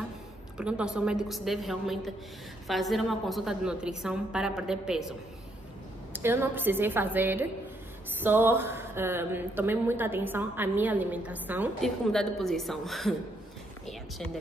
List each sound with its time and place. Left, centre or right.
0.6 s a woman's voice: centre
6.1 s a woman's voice: centre
13.8 s a sound: centre